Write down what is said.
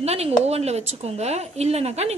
நீங்கள் ஓவனில் வச்சுக்கோங்க, இல்லைனாக்கா நீங்கள்.